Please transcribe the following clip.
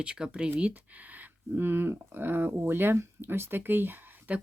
Привіт. Оля, ось такий.